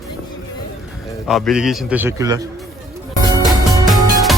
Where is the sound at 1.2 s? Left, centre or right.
Centre.